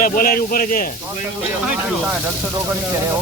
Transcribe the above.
બોલે ઉપર છે. 68, 69.